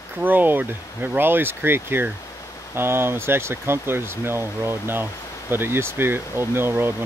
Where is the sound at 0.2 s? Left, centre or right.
Right.